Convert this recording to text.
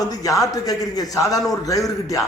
வந்து யார்கிட்ட கேட்குறீங்க? சாதாரண ஒரு டிரைவர்கிட்டயா?